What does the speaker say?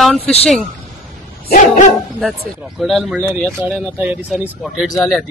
Down fishing. So that's it. Crocodile म्हणल्यार ह्या तळ्यान आतां ह्या दिसांनी स्पॉटेड जाल्या.